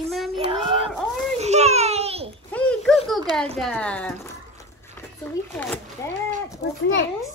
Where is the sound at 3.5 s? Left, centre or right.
Centre.